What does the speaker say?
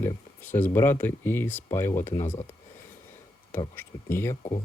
Все збирати і спаювати назад. Також тут ніякого.